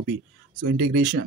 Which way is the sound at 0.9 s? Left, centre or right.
Right.